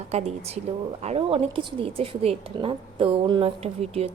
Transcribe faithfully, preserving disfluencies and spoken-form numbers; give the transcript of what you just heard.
টাকা দিয়েছিল, আরও অনেক কিছু দিয়েছে, শুধু এটা না। তো অন্য একটা ভিডিও।